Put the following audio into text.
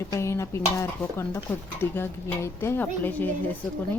పైన పిండి ఆరిపోకుండా కొద్దిగా గీ అయితే అప్లై చేసేసుకుని.